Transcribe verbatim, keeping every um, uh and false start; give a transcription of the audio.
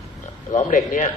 หลอมเหล็กเนี่ย